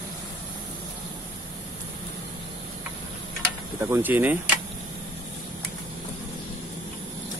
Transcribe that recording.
Kita kunci ini.